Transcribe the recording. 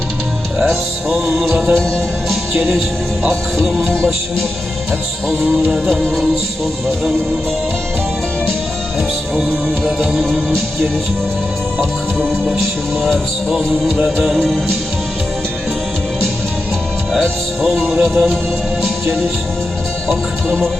Hep sonradan gelir aklım başıma, hep sonradan, sonradan. Hep sonradan gelir aklım başıma, hep sonradan. Hep sonradan gelir aklıma.